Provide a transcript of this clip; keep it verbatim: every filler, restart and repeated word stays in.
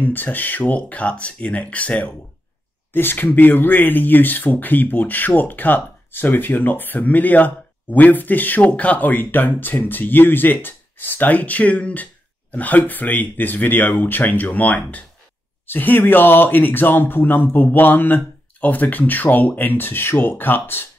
Enter shortcut in Excel. This can be a really useful keyboard shortcut, so if you're not familiar with this shortcut or you don't tend to use it, stay tuned and hopefully this video will change your mind. So here we are in example number one of the Control Enter shortcut.